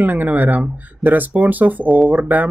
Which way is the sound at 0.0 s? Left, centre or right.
Right.